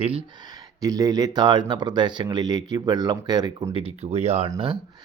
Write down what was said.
ജില്ലയിലെ താഴ്ന്ന പ്രദേശങ്ങളിലേക്ക് വെള്ളം കയറിക്കൊണ്ടിരിക്കുകയാണ്.